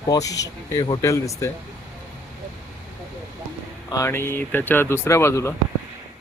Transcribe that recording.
Posh हे hotel दिसतंय आणि त्याच्या दुसऱ्या बाजूला.